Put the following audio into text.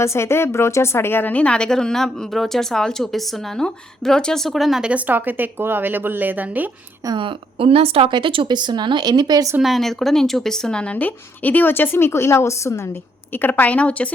అయితే బ్రోచర్స్ అడిగారని నా దగ్గర ఉన్న బ్రోచర్స్ ఆల్ చూపిస్తున్నాను. బ్రోచర్స్ కూడా నా దగ్గర స్టాక్ అయితే ఎక్కువ అవైలబుల్ లేదండి. ఉన్న స్టాక్ అయితే చూపిస్తున్నాను. ఎన్ని పేర్స్ ఉన్నాయనేది కూడా నేను చూపిస్తున్నానండి. ఇది వచ్చేసి మీకు ఇలా వస్తుందండి. ఇక్కడ పైన వచ్చేసి.